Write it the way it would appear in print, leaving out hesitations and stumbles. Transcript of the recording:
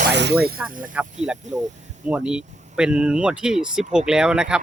ไปด้วยกันนะครับ ที่หลักกิโลงวดนี้เป็นงวดที่ 16 แล้วนะครับ